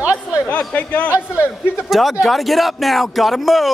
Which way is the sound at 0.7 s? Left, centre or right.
Centre.